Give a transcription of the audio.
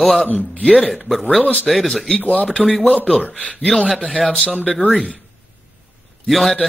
Go out and get it. But real estate is an equal opportunity wealth builder. You don't have to have some degree. You don't have to